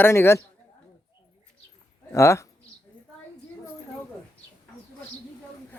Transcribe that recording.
निघल. हा.